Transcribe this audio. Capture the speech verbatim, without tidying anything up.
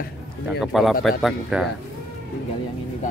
Yang kepala petak udah. Ya. Tinggal yang ini.